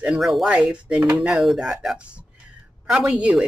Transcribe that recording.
in real life, then you know that that's probably you.